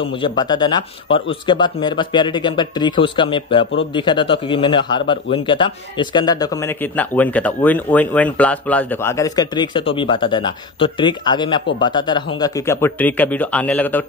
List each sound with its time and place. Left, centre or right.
0.0 s speech: centre